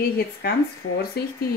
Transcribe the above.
Gehe ich jetzt ganz vorsichtig.